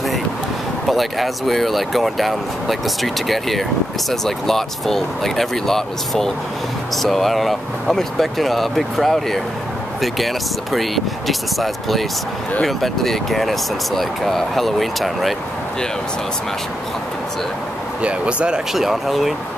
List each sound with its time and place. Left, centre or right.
0.8 s speech: centre
18.0 s speech: centre
18.7 s speech: centre